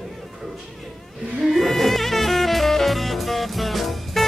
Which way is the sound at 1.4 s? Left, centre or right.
Centre.